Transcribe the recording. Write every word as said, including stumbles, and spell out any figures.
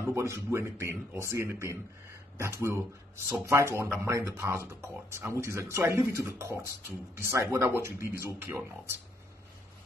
Nobody should do anything or say anything that will subvert or undermine the powers of the court. And which is so I leave it to the court to decide whether what you did is okay or not.